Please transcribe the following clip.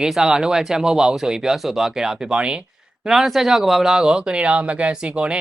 ကိစ္စကလျှို့ဝှက်ချက်မဟုတ်ပါဘူးဆိုပြီးပြောဆိုသွားခဲ့တာဖြစ်ပါတယ်။2026ကမ္ဘာဖလားကိုကနေဒါ၊မက္ကဆီကိုနဲ